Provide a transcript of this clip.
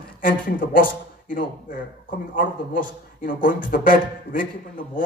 Entering the mosque, coming out of the mosque, going to the bed, waking up in the morning.